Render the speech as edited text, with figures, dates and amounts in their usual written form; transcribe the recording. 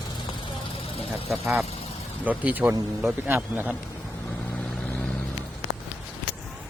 นี่ครับสภาพ รถที่ชนรถปิกอัพนะครับ